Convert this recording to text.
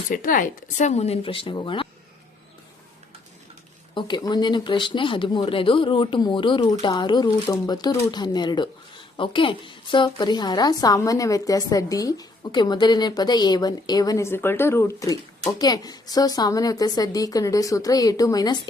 ಇಟ್ರೆ ಆಯ್ತು. ಸರ್, ಮುಂದಿನ ಪ್ರಶ್ನೆಗೆ ಹೋಗೋಣ. ಓಕೆ, ಮುಂದಿನ ಪ್ರಶ್ನೆ 13ನೇದು. √3, √6, √9, √12. ಓಕೆ, ಸೊ ಪರಿಹಾರ: ಸಾಮಾನ್ಯ ವ್ಯತ್ಯಾಸ ಡಿ. ಓಕೆ, ಮೊದಲನೇ ಪದ a one. A one is equal to √3. Okay, so ಸಾಮಾನ್ಯ ವ್ಯತ್ಯಾಸ ಡಿ ಕಂಡುಹಿಡಿಯುವ ಸೂತ್ರ A two minus.